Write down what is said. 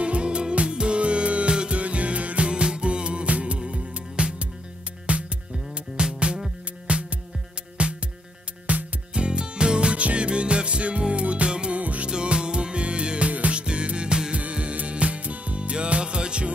Но это не любовь. Научи меня всему тому, что умеешь ты. Я хочу.